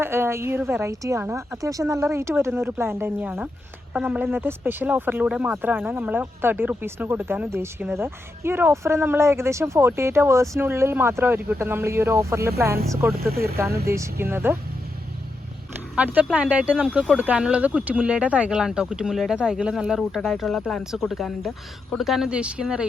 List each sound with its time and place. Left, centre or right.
0.0 s speech: centre
13.3 s speech: right
13.9 s speech: centre
16.0 s speech: centre